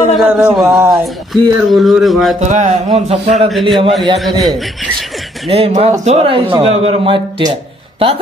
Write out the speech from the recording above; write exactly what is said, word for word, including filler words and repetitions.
রে ভাই। কি আর বলবো রে ভাই, তোরা এমন স্বপ্নটা দিলি আমার ইয়া করে। এই মাছ ধর আইছিল এবার মাঠটা।